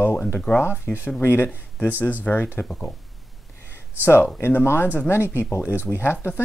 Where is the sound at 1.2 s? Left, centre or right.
Left.